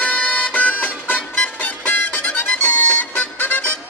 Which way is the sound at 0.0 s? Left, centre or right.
Left.